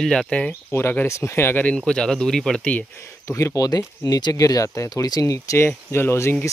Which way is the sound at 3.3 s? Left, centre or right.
Left.